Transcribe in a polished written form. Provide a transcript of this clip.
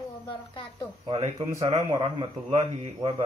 Wabarakatuh. Waalaikumsalam warahmatullahi wabarakatuh.